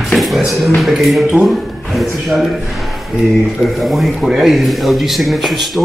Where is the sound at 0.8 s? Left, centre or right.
Centre.